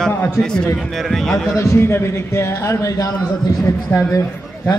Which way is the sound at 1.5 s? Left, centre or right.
Left.